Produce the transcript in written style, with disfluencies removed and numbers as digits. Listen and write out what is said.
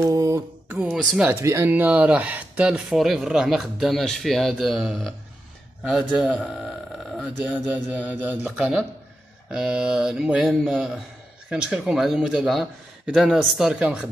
وسمعت بان راه حتى الفوريفر راه ما خداماش في هذا القناة. المهم كنشكركم على المتابعة. إذا ستار كام.